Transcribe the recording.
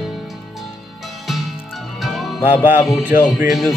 My Bible tells me in the